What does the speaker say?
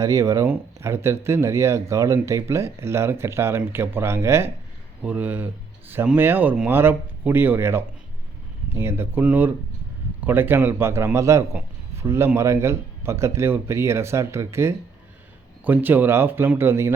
நிறைய வரும். அடுத்தடுத்து நிறையா கார்டன் டைப்பில் எல்லோரும் கட்ட ஆரம்பிக்க போகிறாங்க. ஒரு செம்மையாக ஒரு மாறக்கூடிய ஒரு இடம். நீங்கள் இந்த குன்னூர் கொடைக்கானல் பார்க்குற மாதிரி தான் இருக்கும். ஃபுல்லாக மரங்கள், பக்கத்துலேயே ஒரு பெரிய ரெசார்ட் இருக்குது. கொஞ்சம் ஒரு ஹாஃப் கிலோமீட்டர் வந்தீங்கன்னா.